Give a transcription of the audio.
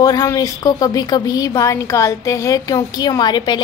और हम इसको कभी कभी बाहर निकालते हैं क्योंकि हमारे पहले।